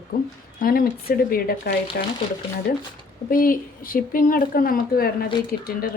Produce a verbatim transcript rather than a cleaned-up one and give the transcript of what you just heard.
അങ്ങനെ മിക്സ്ഡ് ബീഡൊക്കെ ആയിട്ടാണ് കൊടുക്കുന്നത്. അപ്പോൾ ഈ ഷിപ്പിംഗ് അടക്കം നമുക്ക് വരുന്നത് ഈ കിറ്റിന്റെ.